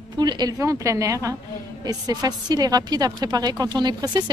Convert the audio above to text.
Poules élevées en plein air, hein. Et c'est facile et rapide à préparer. Quand on est pressé, c'est